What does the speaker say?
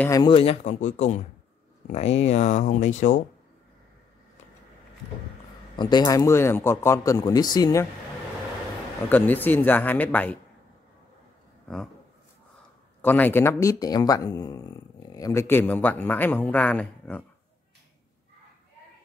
T20 nhá, con cuối cùng nãy không đánh số. Còn T20 là một con cần của Nissin nhá. Con cần Nissin dài 2m7. Đó. Con này cái nắp đít em vặn, em lấy kềm em vặn mãi mà không ra này. Đó.